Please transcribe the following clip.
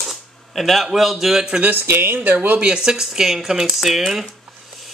And that will do it for this game. There will be a sixth game coming soon.